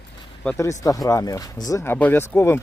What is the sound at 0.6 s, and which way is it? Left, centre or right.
Speech, left.